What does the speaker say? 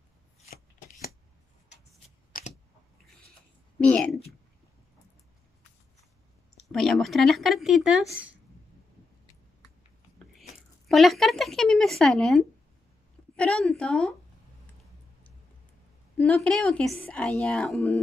Bien. Voy a mostrar las cartitas. Por las cartas que a mí me salen, pronto no creo que haya un